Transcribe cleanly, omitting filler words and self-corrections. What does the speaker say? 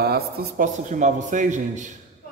Bastos, posso filmar vocês, gente?